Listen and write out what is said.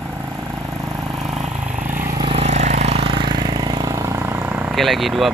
Oke, lagi dua.